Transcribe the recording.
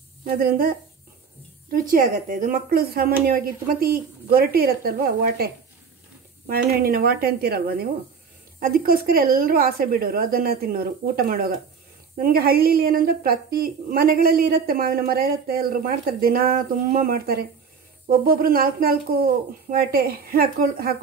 ಅದರಿಂದ ರುಚಿಯಾಗತ್ತೆ ಇದು. ಮಕ್ಕಳು ಸಾಮಾನ್ಯವಾಗಿ ಮತ್ತು ಈ ಗೊರಟೆ ಇರುತ್ತಲ್ವ, ವಾಟೆ, ಮಾವಿನ ಹಣ್ಣಿನ ವಾಟೆ ಅಂತೀರಲ್ವ ನೀವು, ಅದಕ್ಕೋಸ್ಕರ ಎಲ್ಲರೂ ಆಸೆ ಬಿಡೋರು, ಅದನ್ನು ತಿನ್ನೋರು ಊಟ ಮಾಡುವಾಗ. ನಮಗೆ ಹಳ್ಳೀಲಿ ಏನಂದರೆ ಪ್ರತಿ ಮನೆಗಳಲ್ಲಿ ಇರುತ್ತೆ ಮಾವಿನ ಮರ ಇರುತ್ತೆ, ಎಲ್ಲರೂ ಮಾಡ್ತಾರೆ, ದಿನ ತುಂಬ ಮಾಡ್ತಾರೆ. ಒಬ್ಬೊಬ್ಬರು ನಾಲ್ಕು ನಾಲ್ಕು ವಾಟೆ.